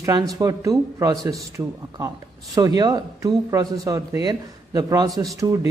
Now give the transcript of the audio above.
Transferred to process 2 account. So here two processes are there. The process 2